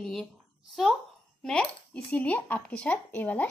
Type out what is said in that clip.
लिए। सो मैं इसीलिए आपके साथ ये वाला।